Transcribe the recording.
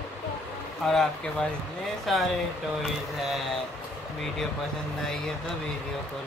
और आपके पास इतने सारे टॉयज हैं। वीडियो पसंद आई है तो वीडियो को।